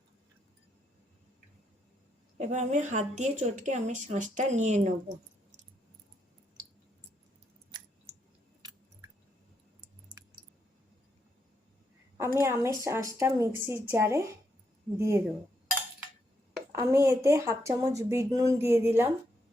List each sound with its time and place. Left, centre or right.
2.4 s a woman's voice: right
12.1 s a woman's voice: centre
16.7 s speech: centre